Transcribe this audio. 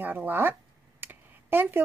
Out a lot. And feel